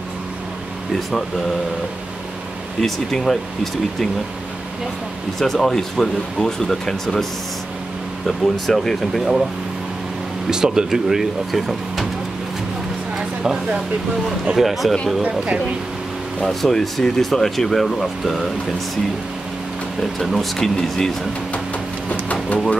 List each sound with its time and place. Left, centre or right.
2.8 s speech: centre
5.4 s speech: centre
8.3 s speech: centre
10.5 s speech: centre
14.6 s speech: centre
15.2 s speech: right
16.4 s speech: centre
20.0 s speech: centre
22.1 s a sound: left